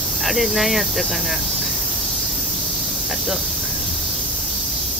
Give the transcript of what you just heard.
あれ何やったかな。あと。